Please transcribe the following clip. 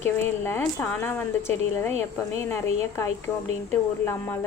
இல்லை. தானாக வந்த செடியில் தான் எப்போவுமே நிறைய காய்க்கும் அப்படின்ட்டு ஊரில் அம்மாலாம்.